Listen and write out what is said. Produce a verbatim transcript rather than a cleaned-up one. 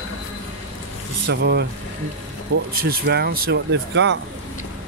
Just have a butcher's round, see what they've got.